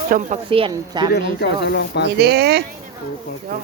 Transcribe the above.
ส้มผักเสี้ยน สามี ที่เรื่องของเจ้าสลองปลา นี่เด้ โอ้ ปลาสด